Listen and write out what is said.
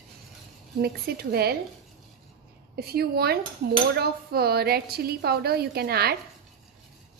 Mix it well. If you want more of red chili powder, you can add.